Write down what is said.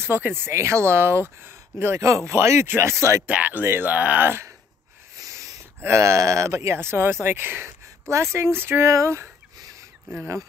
Fucking say hello and be like, oh, why are you dressed like that, Leila? But yeah, so I was like, blessings, Drew. You know.